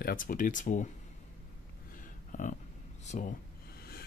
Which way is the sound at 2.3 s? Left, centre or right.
Left.